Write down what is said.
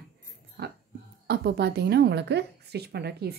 அப்போ பார்த்தீங்கன்னா உங்களுக்கு ஸ்டிச் பண்ணுறதுக்கு ஈஸி.